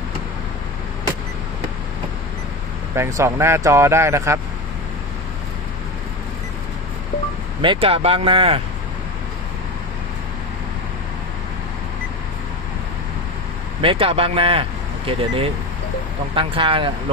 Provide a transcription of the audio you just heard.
แบ่งสองหน้าจอได้นะครับ เมกะบางนา เมกะบางนาโอเคเดี๋ยวนี้ ต้องตั้งค่า